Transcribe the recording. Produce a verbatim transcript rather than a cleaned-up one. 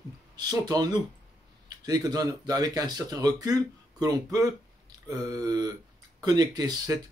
sont en nous. C'est-à-dire que dans, avec un certain recul, que l'on peut euh, connecter cette,